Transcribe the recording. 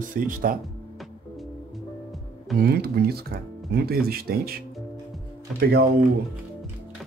Vocês, tá? Muito bonito, cara. Muito resistente. Vou pegar o...